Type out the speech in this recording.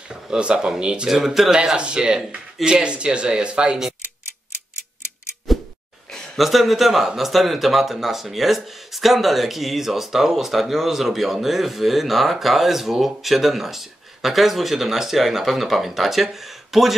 To zapomnijcie. Będziemy teraz się cieszcie, że jest fajnie. Następny temat. Następnym tematem naszym jest skandal, jaki został ostatnio zrobiony na KSW 17. Na KSW 17, jak na pewno pamiętacie,